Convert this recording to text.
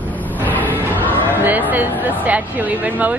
This is the statue we've been most